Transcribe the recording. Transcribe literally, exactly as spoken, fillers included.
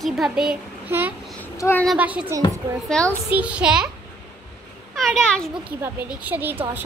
কিভাবে? হ্যাঁ, তোরা না বাসা চেঞ্জ করে ফেলছি। সে আরে আসবো কিভাবে? রিক্সা দিয়ে তো আসা।